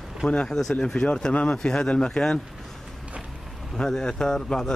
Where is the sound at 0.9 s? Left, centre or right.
Centre.